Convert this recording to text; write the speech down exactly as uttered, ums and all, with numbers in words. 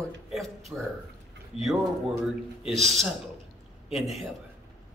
Forever. Your word is settled in heaven.